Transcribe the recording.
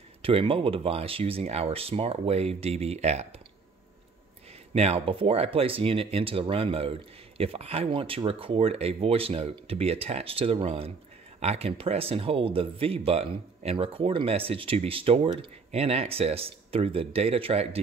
to a mobile device using our SmartWave DB app. Now, before I place the unit into the run mode, if I want to record a voice note to be attached to the run, I can press and hold the V button and record a message to be stored and accessed through the DataTrak